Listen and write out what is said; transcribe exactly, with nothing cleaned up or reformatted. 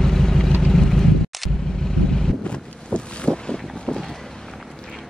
(no speech)